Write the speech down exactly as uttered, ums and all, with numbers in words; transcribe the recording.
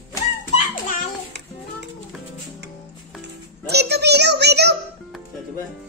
Hidup, hidup, hidup. Saya coba.